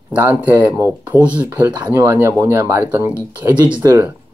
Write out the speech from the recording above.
나한테 뭐 보수 집회를 다녀왔냐 뭐냐 말했던 이 개돼지들.